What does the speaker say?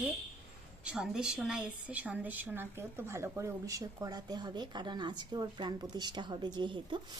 সন্দেশ সোনা এসছে, সন্দেশ সোনাকেও তো ভালো করে অভিষেক করাতে হবে, কারণ আজকে ওর প্রাণ প্রতিষ্ঠা হবে যেহেতু।